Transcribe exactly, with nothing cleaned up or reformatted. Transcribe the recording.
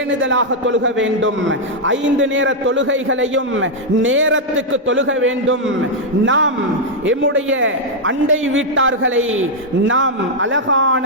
பேணுதலாக தொழுக வேண்டும். ஐந்து நேர தொழுகைகளையும் நேரத்துக்கு தொழுக வேண்டும். நாம் எம்முடைய அண்டை வீட்டார்களை நாம் அழகான.